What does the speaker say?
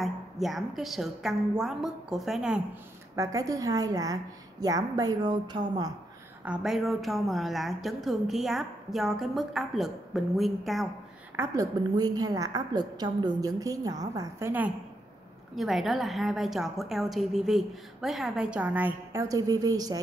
Giảm cái sự căng quá mức của phế nang. Và cái thứ hai là giảm barotrauma. Barotrauma là chấn thương khí áp do cái mức áp lực bình nguyên cao, áp lực bình nguyên hay là áp lực trong đường dẫn khí nhỏ và phế nang. Như vậy đó là hai vai trò của LTVV. Với hai vai trò này, LTVV sẽ